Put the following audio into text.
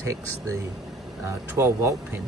Protects the 12 volt pin.